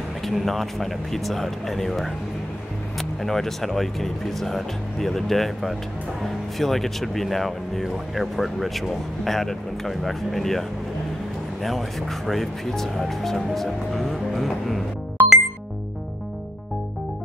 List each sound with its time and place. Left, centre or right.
0.2 s speech: centre
11.6 s speech: centre
15.2 s music: right